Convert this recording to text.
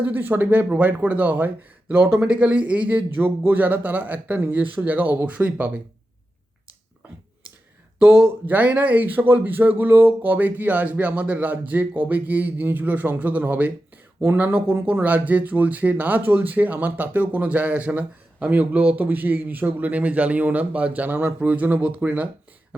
যদি সঠিকভাবে প্রোভাইড করে দেওয়া হয়, তাহলে অটোমেটিক্যালি এই যে যোগ্য যারা, তারা একটা নিজস্ব জায়গা অবশ্যই পাবে। তো জানি না এই সকল বিষয়গুলো কবে কি আসবে আমাদের রাজ্যে, কবে কি এই জিনিসগুলো সংশোধন হবে, অন্যান্য কোন কোন রাজ্যে চলছে না চলছে আমার তাতেও কোনো যায় আসে না। আমি ওগুলো অত বেশি এই বিষয়গুলো নিয়ে আমি জানিও না বা জানানোর প্রয়োজনও বোধ করি না।